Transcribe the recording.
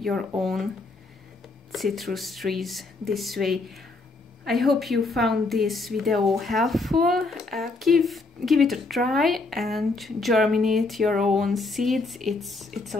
your own citrus trees this way. I hope you found this video helpful. Give it a try and germinate your own seeds. It's a